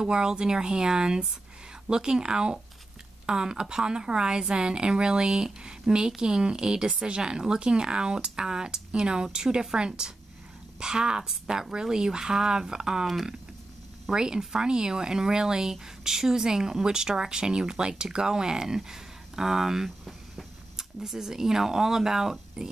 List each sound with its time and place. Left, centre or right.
0.0 s speech: centre
13.0 s speech: centre
14.1 s speech: centre